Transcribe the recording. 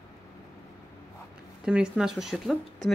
تمرين 12 واش يطلب؟